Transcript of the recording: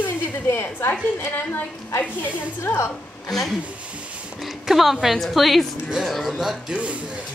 Even do the dance. I can, and I'm like, I can't dance at all. And I can. Come on, friends, please. Yeah, I'm not doing that.